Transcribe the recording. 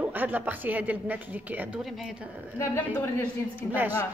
هاد la partie هادي البنات اللي دوري معايا. لا، بلا ما تدوري لي رجلي مسكين. بلاش.